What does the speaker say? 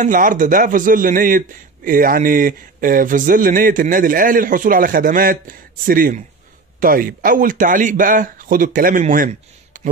العرض ده في ظل نية، يعني في ظل نية النادي الأهلي الحصول على خدمات سيرينو. طيب أول تعليق بقى، خدوا الكلام المهم.